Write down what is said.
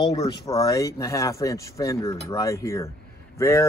Holders for our 8.5-inch fenders right here. Very